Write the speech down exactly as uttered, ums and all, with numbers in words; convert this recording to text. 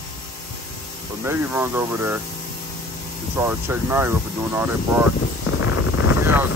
So Navy runs over there to try to check Nyla for doing all that barking. Yeah.